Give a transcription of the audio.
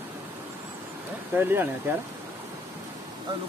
कहिले हाल्ने हतियार?